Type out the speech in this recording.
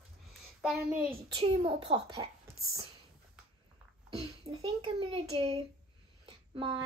Then I'm going to do two more poppets. I think I'm going to do my